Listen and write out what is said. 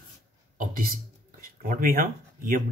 Of this equation, what we have? F.